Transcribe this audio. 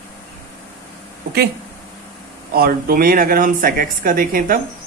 Okay, और domain अगर हम sec x का देखें तब।